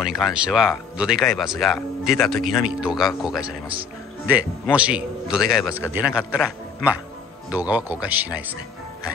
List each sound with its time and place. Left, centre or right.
0.0 s speech: centre